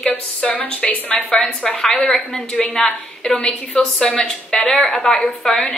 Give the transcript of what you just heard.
Up so much space in my phone, so I highly recommend doing that. It'll make you feel so much better about your phone.